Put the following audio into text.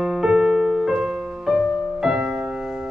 (no speech)